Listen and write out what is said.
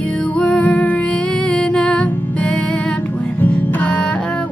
You were in a band when I